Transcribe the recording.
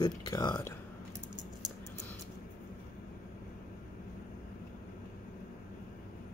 Good God.